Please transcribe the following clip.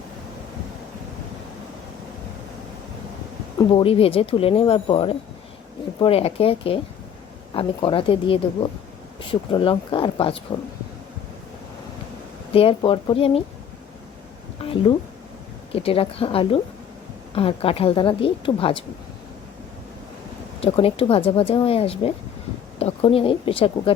বড়ি ভেজে তুলে নেবার পর এরপর একে একে আমি কড়াতে দিয়ে দেবো শুকনো লঙ্কা আর পাঁচফোড়ন। দেওয়ার পরপরই আমি আলু, কেটে রাখা আলু আর কাঁঠাল দানা দিয়ে একটু ভাজবো। যখন একটু ভাজা ভাজা হয়ে আসবে তখনই আমি প্রেশার কুকার।